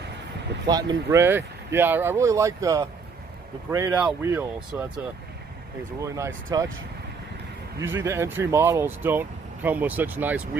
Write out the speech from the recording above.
The platinum gray. Yeah, I really like the grayed out wheels. So that's I think it's a really nice touch. Usually the entry models don't come with such nice wheels.